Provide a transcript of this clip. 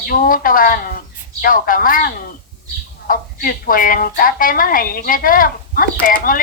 อยู่แต่ว่าอั่นเจ้าก็มาอั่น เอาซื้อถ้วยกาไก่มาให้อีกแน่เด้อมันแตกมา